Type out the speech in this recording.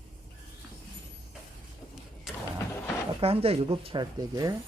아까 한자 7채 할 때게.